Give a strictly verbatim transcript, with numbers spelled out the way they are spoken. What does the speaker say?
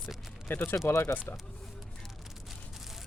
এটা হচ্ছে গলার কাজটা।